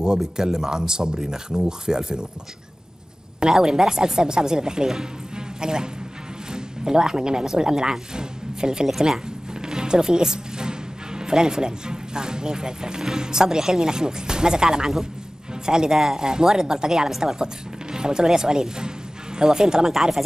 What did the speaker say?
وهو بيتكلم عن صبري نخنوخ في 2012. أنا أول امبارح سألت السيد مساعد وزير الداخلية. أنهي واحد؟ اللي هو أحمد جمال مسؤول الأمن العام في الاجتماع، قلت له في اسم فلان الفلاني. مين فلان الفلاني؟ صبري حلمي نخنوخ، ماذا تعلم عنه؟ فقال لي ده مورد بلطجيه على مستوى القطر. طب قلت له ليا سؤالين، هو فين طالما انت عارف هذه؟